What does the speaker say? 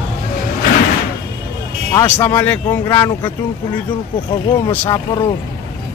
السلام علیکم ګرانو کتونکو، لیدونکو، خوږو مسافرو.